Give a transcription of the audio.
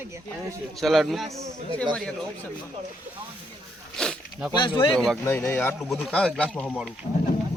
સલાડનું. નહીં નહીં, આટલું બધું કાં ગ્લાસમાં હમાડું?